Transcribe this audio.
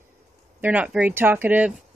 They're not very talkative.